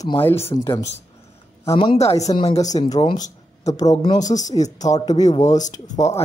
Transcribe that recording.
mild symptoms. Among the Eisenmenger syndromes, the prognosis is thought to be worst for